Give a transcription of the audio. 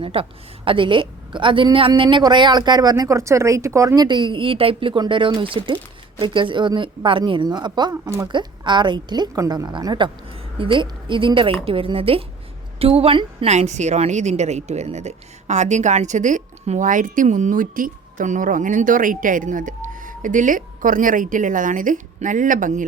കേട്ടോ. അതിന് അന്ന് തന്നെ കുറേ ആൾക്കാർ പറഞ്ഞ് കുറച്ച് റേറ്റ് കുറഞ്ഞിട്ട് ഈ ടൈപ്പിൽ കൊണ്ടുവരുമോയെന്ന് വെച്ചിട്ട് റിക്വസ്റ്റ് ഒന്ന് പറഞ്ഞിരുന്നു. അപ്പോൾ നമുക്ക് ആ റേറ്റിൽ കൊണ്ടുവന്നതാണ് കേട്ടോ. ഇതിന്റെ റേറ്റ് വരുന്നത് 2190 ആണ് ഇതിന്റെ റേറ്റ് വരുന്നത്. ആദ്യം കാണിച്ചത് 3390-ഓ അങ്ങനെ എന്തോ റേറ്റ് ആയിരുന്നു അത്. ഇതിൽ കുറഞ്ഞ റേറ്റിലുള്ളതാണിത്. നല്ല ഭംഗിയുള്ള.